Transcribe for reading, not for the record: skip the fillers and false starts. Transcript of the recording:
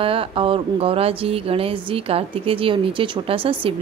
और गौरा जी, गणेश जी, कार्तिकेय जी और नीचे छोटा सा शिव।